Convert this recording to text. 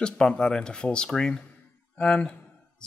Just bump that into full screen and